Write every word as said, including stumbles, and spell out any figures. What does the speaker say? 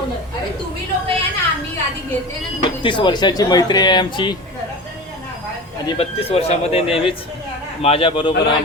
अरे तुम्ही लोक या ना, आम्ही आधी घेते ना. बत्तीस वर्षाची मैत्री आहे आमची आणि बत्तीस वर्षामध्ये नेहमीच माझ्याबरोबर हा.